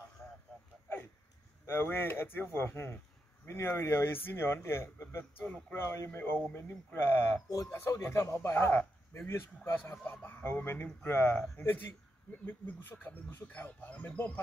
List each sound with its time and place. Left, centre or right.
1.7 s speech: left
7.4 s speech: left
7.7 s speech: left
11.6 s speech: left